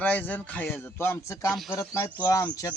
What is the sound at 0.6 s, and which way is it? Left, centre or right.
Speech, left.